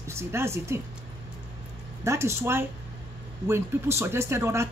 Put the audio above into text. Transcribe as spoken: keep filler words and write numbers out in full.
You see, that's the thing. That is why when people suggested other.